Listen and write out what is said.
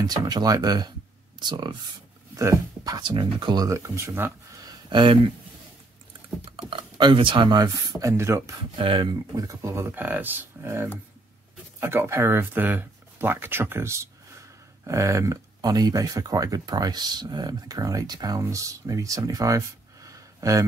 Too much. I like the sort of the pattern and the colour that comes from that. Over time, I've ended up with a couple of other pairs. I got a pair of the black Chukkas on eBay for quite a good price. I think around £80, maybe 75.